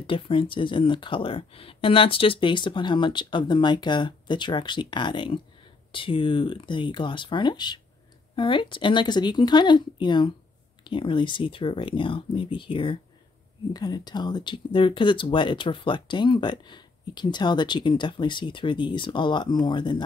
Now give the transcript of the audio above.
Differences in the color. And that's just based upon how much of the mica that you're actually adding to the gloss varnish. All right, and like I said, you can kind of, you know, can't really see through it right now. Maybe here you can kind of tell that you can, there, because it's wet, it's reflecting, but you can tell that you can definitely see through these a lot more than